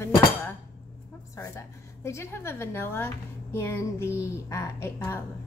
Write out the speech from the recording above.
Vanilla. Oops, sorry about that. They did have the vanilla in the 8 by.